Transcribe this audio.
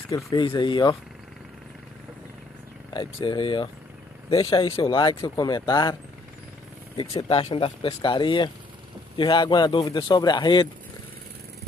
Que ele fez aí, ó. Aí pra você ver, ó. Deixa aí seu like, seu comentário. O que você tá achando das pescarias. Se tiver alguma dúvida sobre a rede,